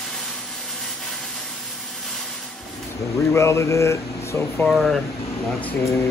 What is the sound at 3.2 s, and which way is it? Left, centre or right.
Speech, left.